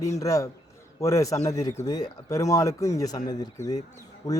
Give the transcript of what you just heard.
அப்படின்ற ஒரு சன்னதி இருக்குது. பெருமாளுக்கும் இங்கே சன்னதி இருக்குது. உள்ள.